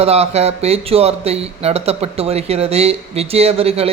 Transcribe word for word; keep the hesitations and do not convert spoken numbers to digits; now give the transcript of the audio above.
பேச்சுவார்த்தை நடத்தப்பட்டு வருகிறது. விஜய் அவர்களை.